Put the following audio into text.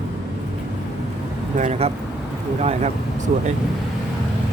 เหนื่อยนะครับ ดูได้ครับ สวย